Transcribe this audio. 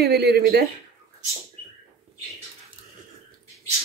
Meyvelerimi de.